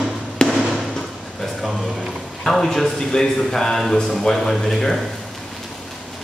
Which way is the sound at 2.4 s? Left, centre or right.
Centre.